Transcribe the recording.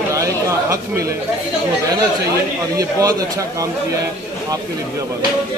राय का हक मिले, वो रहना चाहिए और ये बहुत अच्छा काम किया है आपके रिक्शा वालों।